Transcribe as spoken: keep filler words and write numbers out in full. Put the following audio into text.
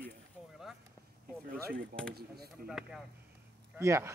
He throws from the balls of his feet. Yeah.